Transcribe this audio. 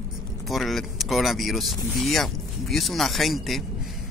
Por el coronavirus. Vi una gente.